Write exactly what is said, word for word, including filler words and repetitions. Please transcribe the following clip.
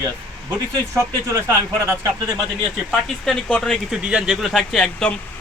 Boutiques shop থেকে চলে আসলাম আমি ফরহাদ। আজকে আপনাদের মাঝে নিয়ে আসছি পাকিস্তানি কটনের কিছু ডিজাইন, যেগুলো থাকছে একদম।